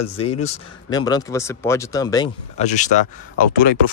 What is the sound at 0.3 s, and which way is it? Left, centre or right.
Speech, centre.